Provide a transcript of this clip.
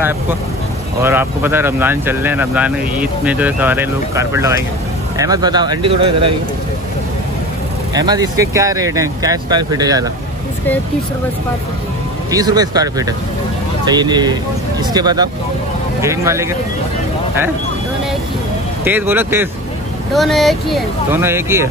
आपको। और आपको पता है रमज़ान चल रहे हैं, रमज़ान ईद में जो है सारे लोग कारपेट लगाएंगे। अहमद बताओ, आंटी थोड़ा ज़रा अहमद इसके क्या रेट हैं, क्या स्क्वायर फीट है ज़्यादा? इसके 30 रुपये स्क्वायर फीट है। 30 रुपये स्क्वायर फीट है। सही नहीं, इसके बताओ ग्रीन वाले के हैं? दोनों एक ही है। तेज़ बोलो, तेज़। दोनों एक ही है। दोनों एक ही है।